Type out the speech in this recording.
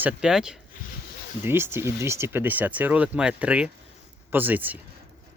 55, 200 і 250. Цей ролик має три позиції.